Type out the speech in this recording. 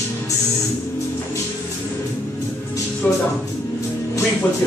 Slow down. Breathe with your